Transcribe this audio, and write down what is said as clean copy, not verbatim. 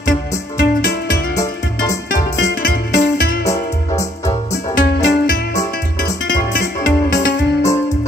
(no speech)